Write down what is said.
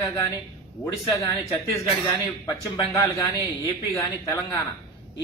కానీ, ఒడిశా కానీ, ఛత్తీస్గఢ్ కానీ, పశ్చిమ బెంగాల్ కానీ, ఏపీ కానీ, తెలంగాణ.